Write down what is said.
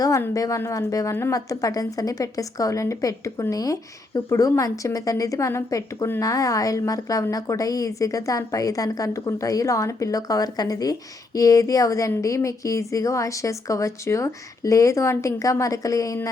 One by one, one by one మొత్తం buttons అన్ని పెట్టేసుకోవాలండి. పెట్టుకుని ఇప్పుడు మంచం మీద అనేది మనం పెట్టుకున్న ఆయిల్ మార్కులు అవన్నా కూడా ఈజీగా దానిపై దానికి అంటుకుంటాయి. లోన పిల్లో కవర్కి అనేది ఏది అవదండి, మీకు ఈజీగా వాష్ చేసుకోవచ్చు. లేదు అంటే ఇంకా మరకలు.